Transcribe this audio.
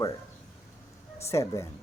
7.